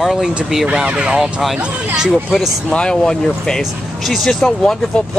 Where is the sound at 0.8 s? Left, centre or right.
Right.